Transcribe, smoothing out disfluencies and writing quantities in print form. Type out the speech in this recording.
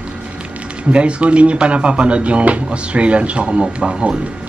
Guys, kung hindi niyo pa napapanood yung Australian Choco Mukbang Haul,